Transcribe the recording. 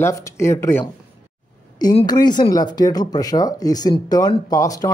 Left atrium. Increase in left atrial pressure is in turn passed on.